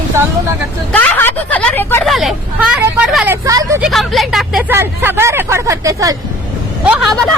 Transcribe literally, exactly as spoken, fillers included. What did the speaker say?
चाललो ना का? काय हात उचलला? रेकॉर्ड झाले. हा, रेकॉर्ड झाले. चल, तुझी कंप्लेंट टाकते, चल. सगळं रेकॉर्ड करते, चल. ओ, हा बघा.